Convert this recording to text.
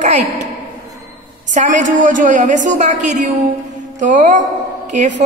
Kite. સામે જુઓ, જોયો. હવે શું બાકી રહ્યું? તો કે.